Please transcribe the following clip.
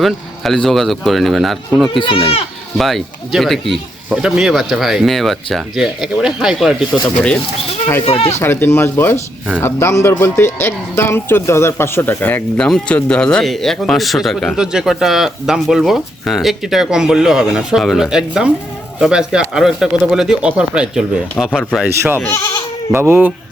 খালি যোগাযোগ করে নেবেন, আর কোনো কিছু নেই ভাই। এটা কি? এটা মেয়ে বাচ্চা ভাই। মেয়ে বাচ্চা। যে একেবারে high quality Totapuri, high quality, 3.5 মাস বয়স। আর দাম দর বলতে একদম 14,500 টাকা। একদম 14,500 টাকা। পর্যন্ত যে কটা দাম বলবো, একটি টাকা কম বললেও হবে না, সব হবে না। একদম। তবে আজকে আরো একটা কথা বলে দিই, অফার প্রাইস চলবে। অফার প্রাইস সব বাবু।